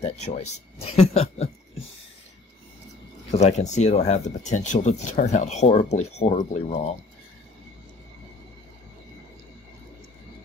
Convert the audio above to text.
That choice. Because I can see it'll have the potential to turn out horribly, horribly wrong.